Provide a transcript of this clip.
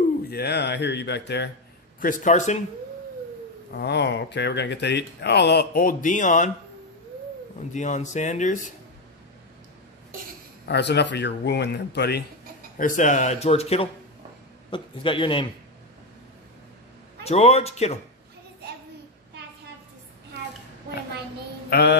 Yeah, I hear you back there. Chris Carson. Oh, okay. We're going to get that. Oh, old Deion. Old Deion Sanders. All right, so enough of your wooing there, buddy. There's George Kittle. Look, he's got your name. George Kittle. Why does every pack have to have one of my names?